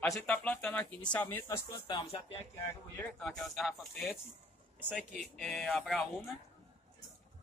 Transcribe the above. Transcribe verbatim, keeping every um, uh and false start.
A gente está plantando aqui. Inicialmente nós plantamos, já tem aqui a aroeira, então aquelas garrafas P E T. Isso aqui é a braúna.